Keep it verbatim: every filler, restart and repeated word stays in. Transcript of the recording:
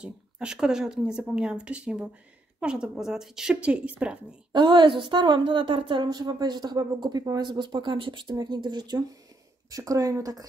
A szkoda, że o tym nie zapomniałam wcześniej, bo można to było załatwić szybciej i sprawniej. O Jezu, starłam to na tarce, ale muszę wam powiedzieć, że to chyba był głupi pomysł, bo spłakałam się przy tym jak nigdy w życiu. Przy krojeniu tak.